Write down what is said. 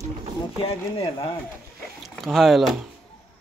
मुखिया जी नहि एलन? कहाँ एला?